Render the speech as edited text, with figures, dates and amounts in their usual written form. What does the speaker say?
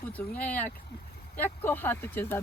Pucōł, niy? Jak kocha, to cie zabije.